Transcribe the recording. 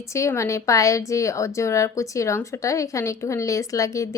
মানে পায়ের যে জোড়ার কুচির অংশটা এখানে একটুখানি লেস লাগিয়ে।